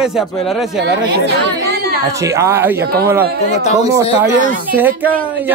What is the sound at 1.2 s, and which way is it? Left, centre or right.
Speech, right.